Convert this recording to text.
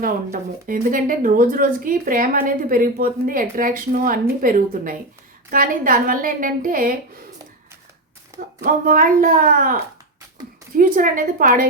ఉండటము. ఎందుకంటే రోజు రోజుకి ప్రేమ అనేది పెరిగిపోతుంది, అట్రాక్షను అన్నీ పెరుగుతున్నాయి. కానీ దానివల్ల ఏంటంటే వాళ్ళ ఫ్యూచర్ అనేది పాడై.